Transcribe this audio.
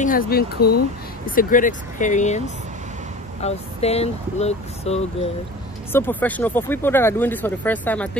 Has been cool. It's a great experience. Our stand looks so good, so professional. For people that are doing this for the first time, I think.